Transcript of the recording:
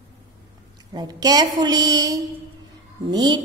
Write carefully, neatly.